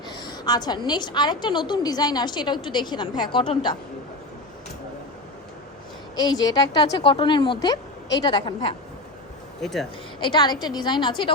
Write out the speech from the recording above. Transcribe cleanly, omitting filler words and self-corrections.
আচ্ছা, নেক্সট আরেকটা নতুন ডিজাইন আসছে, এটাও একটু দেখিয়ে দেন ভাইয়া কটনটা। এই যে এটা একটা আছে কটনের মধ্যে, এইটা দেখেন ভাইয়া। এটা এটা আরেকটা ডিজাইন আছে, এটা।